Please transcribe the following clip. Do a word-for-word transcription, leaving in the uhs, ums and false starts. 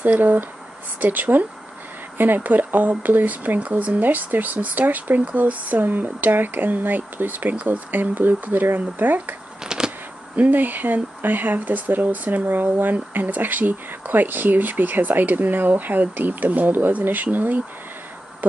Little Stitch one, and I put all blue sprinkles in there. So there's some star sprinkles, some dark and light blue sprinkles, and blue glitter on the back. And I, had, I have this little Cinnamoroll one, and it's actually quite huge because I didn't know how deep the mold was initially.